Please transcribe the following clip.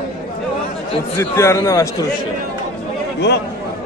37,5dan mana shu turishi. Yo'q.